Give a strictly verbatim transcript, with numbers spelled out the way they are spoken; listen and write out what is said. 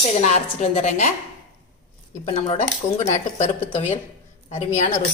இதை நான் அரைச்சிட்டு வந்துடுறேங்க. இப்போ நம்மளோட கொங்கு நாட்டு பருப்பு துவையல் அருமையான ருசி.